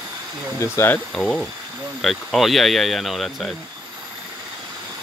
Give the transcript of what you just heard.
This side? Oh. Like, oh, yeah, yeah, yeah, no, that side.